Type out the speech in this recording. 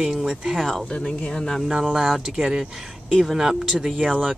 Being withheld. And again, I'm not allowed to get it even up to the yellow.